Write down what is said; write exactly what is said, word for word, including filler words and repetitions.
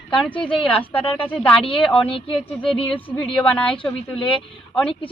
কারণ হচ্ছে যে এই রাস্তাটার কাছে দাঁড়িয়ে অনেকে হচ্ছে যে রিলস ভিডিও বানায়, ছবি তুলে, অনেক কিছু।